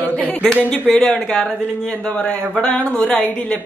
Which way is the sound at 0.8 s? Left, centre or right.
Centre.